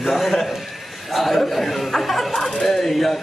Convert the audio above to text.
Ej, jak.